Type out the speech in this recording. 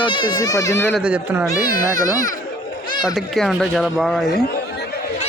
వచ్చేసి 18,000 అయితే చెప్తున్నానండి. మేకలు కటిక్కే ఉంటాయి చాలా బాగా ఇది.